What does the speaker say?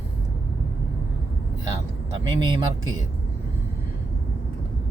Yan, Tamimi Market.